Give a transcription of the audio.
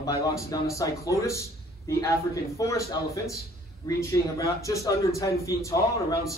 By Loxodonta cyclotis, the African forest elephants, reaching about just under 10 feet tall and around